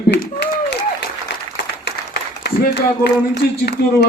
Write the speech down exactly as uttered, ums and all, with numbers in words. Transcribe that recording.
శ్రీకాకుళం నుంచి చిత్తూరు.